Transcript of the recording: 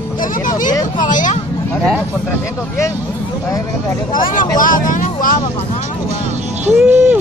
¿Qué es lo que dices para allá? ¿Eh? Por 310. Estaba en la jugada, papá, estaba en la jugada.